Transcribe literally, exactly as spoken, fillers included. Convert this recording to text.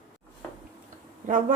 రవ్వ.